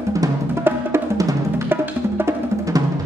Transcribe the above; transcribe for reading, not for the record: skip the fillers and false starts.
(no speech)